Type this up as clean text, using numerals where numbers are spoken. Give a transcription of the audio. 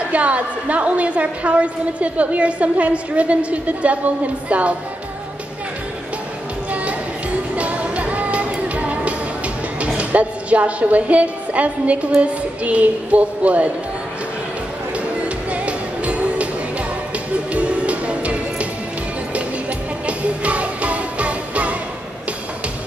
Gods, not only is our powers limited, but we are sometimes driven to the devil himself. That's Joshua Hicks as Nicholas D. Wolfwood.